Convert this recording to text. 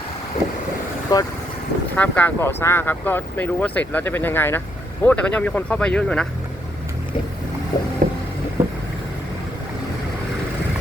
ก็ ท่ามกลางก่อสร้างครับ ก็ไม่รู้ว่าเสร็จแล้วจะเป็นยังไงนะโอ้แต่ก็ยังมีคนเข้าไปเยอะอยู่นะ